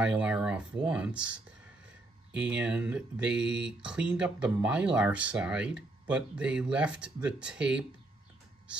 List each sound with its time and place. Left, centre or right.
0.0 s speech: centre